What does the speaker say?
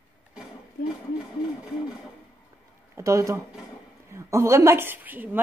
Attends, attends. En vrai, Max.